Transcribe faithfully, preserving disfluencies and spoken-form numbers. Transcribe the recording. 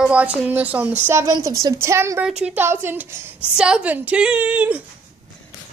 We're watching this on the seventh of September two thousand seventeen.